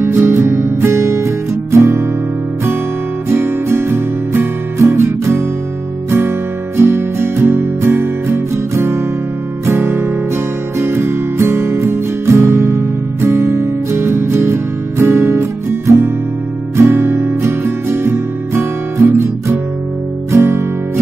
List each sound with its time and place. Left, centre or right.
0.0 s music: right
3.3 s music: right
20.2 s guitar: right